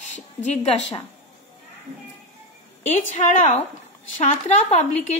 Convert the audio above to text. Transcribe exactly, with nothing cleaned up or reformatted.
জিজ্ঞাসা। এছাড়াও সাঁতরা পাবলিকেশন।